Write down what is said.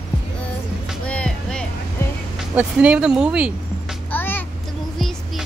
Where? What's the name of the movie? Oh yeah, the movie is Speed.